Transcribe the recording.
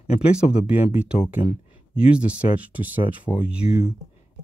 In place of the BNB token, use the search to search for